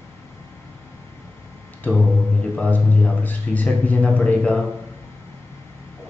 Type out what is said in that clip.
तो मेरे पास मुझे यहाँ पर रीसेट भी लेना पड़ेगा।